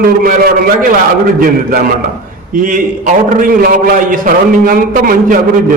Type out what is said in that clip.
మైలవరం దాకా ఇలా అభివృద్ధి చెందుతుంది అనమాట. ఈ ఔటర్ రింగ్ లోపల ఈ సరౌండింగ్ అంతా మంచి అభివృద్ధి.